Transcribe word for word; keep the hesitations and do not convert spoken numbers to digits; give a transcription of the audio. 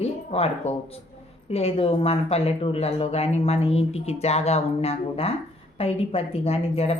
వాడుకోవచ్చు. లేదు మన పల్లెటూర్లలో కానీ మన ఇంటికి జాగా ఉన్నా కూడా పైడి పత్తి కానీ జడ.